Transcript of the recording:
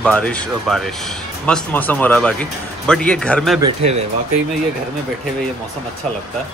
बारिश और बारिश, मस्त मौसम हो रहा है बाकी। बट ये घर में बैठे हुए, वाकई में ये घर में बैठे हुए ये मौसम अच्छा लगता है।